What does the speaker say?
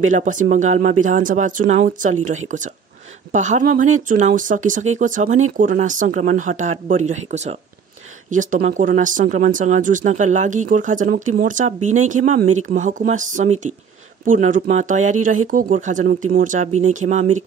बेला पश्चिम बंगालमा विधानसभा चुनाव चलिरहेको छ। पहाड़मा भने चुनाव सकिसकेको छ भने कोरोना संक्रमण हठात बढिरहेको छ। यस्तोमा कोरोना संक्रमणसँग जुझ्नका लागि गोर्खा जनमुक्ति मोर्चा विनय खेमा मिरिक महकुमा समिति पूर्ण रूपमा तयारी रहेको गोर्खा जनमुक्ति मोर्चा विनय खेमा मिरिक।